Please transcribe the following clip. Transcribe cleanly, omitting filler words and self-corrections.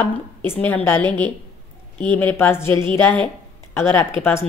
अब इसमें हम डालेंगे, ये मेरे पास जलजीरा है, अगर आपके पास